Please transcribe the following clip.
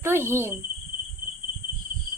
To him.